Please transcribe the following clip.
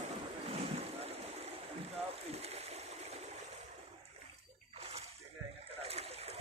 Sige, ingat ka lagi.